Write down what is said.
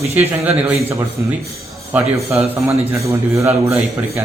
విశేషంగా నిర్వహించబడుతుంది. వాటి యొక్క సంబంధించినటువంటి వివరాలు కూడా ఇప్పటికే.